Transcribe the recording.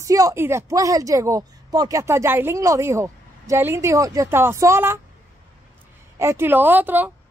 Y después él llegó, porque hasta Yailin lo dijo. Yailin dijo, yo estaba sola, esto y lo otro.